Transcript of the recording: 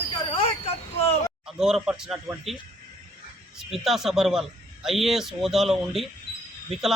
అగౌరవపరిచినటువంటి Smita Sabharwal IAS హోదాలో ఉండి.